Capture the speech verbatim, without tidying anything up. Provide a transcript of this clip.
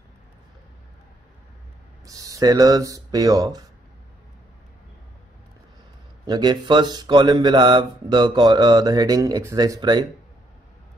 Seller's payoff. Okay, first column will have the uh, the heading exercise price.